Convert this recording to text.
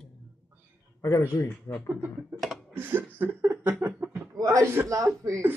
I gotta agree. Why are you laughing?